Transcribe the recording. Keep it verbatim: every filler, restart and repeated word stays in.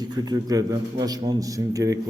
Kötülüklerden ulaşmanız için gerekli.